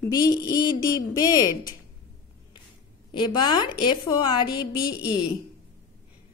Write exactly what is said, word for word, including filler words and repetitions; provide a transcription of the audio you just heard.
B E D bed. এবার F O R E B E.